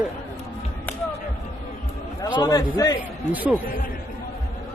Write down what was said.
Çalan düdük. Yusuf.